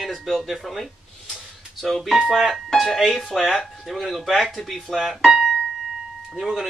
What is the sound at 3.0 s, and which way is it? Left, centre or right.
Speech, centre.